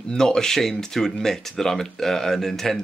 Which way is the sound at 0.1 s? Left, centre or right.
Centre.